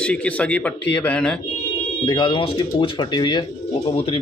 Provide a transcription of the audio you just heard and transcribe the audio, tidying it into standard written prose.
इसी की सगी पट्टी है, बहन है, दिखा दूंगा। उसकी पूंछ फटी हुई है, वो कबूतरी।